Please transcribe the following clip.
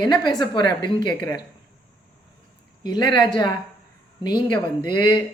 என்ன பேச போகிற அப்படின்னு கேட்குறார். இல்லை ராஜா, நீங்கள் வந்து